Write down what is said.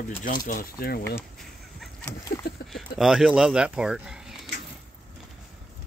The junk on the steering wheel. He'll love that part.